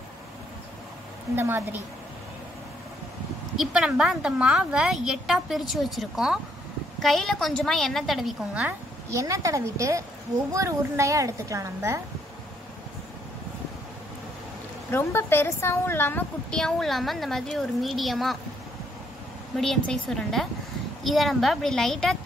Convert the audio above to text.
இந்த மாதிரி. இப்போ நம்ம அந்த மாவை 8ஆக பிரித்து வச்சுருக்கோம். கையில் கொஞ்சமாக எண்ணெய் தடவிக்கோங்க. எண்ணெய் தடவிட்டு ஒவ்வொரு உருண்டையாக எடுத்துக்கலாம். நம்ம ரொம்ப பெருசாகவும் இல்லாமல் குட்டியாகவும் இல்லாமல் இந்த மாதிரி ஒரு மீடியம் சைஸ் உருண்டை. இதை நம்ம அப்படி லைட்டாக